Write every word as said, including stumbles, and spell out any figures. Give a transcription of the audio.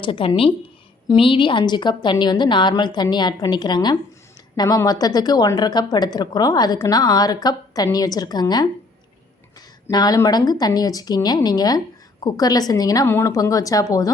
தண்ணி, மீதி அஞ்சு கப் தண்ணி வந்து நார்மல் தண்ணி ஆட் பண்ணிக்கிறேங்க. நம்ம மொத்தத்துக்கு ஒன்றரை கப் எடுத்துருக்குறோம். அதுக்கு நான் ஆறு கப் தண்ணி வச்சுருக்கேங்க. நாலு மடங்கு தண்ணி வச்சுக்கிங்க. நீங்கள் குக்கரில் செஞ்சிங்கன்னா மூணு பங்கு வச்சா போதும்.